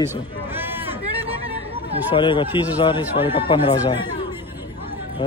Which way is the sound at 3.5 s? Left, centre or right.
Centre.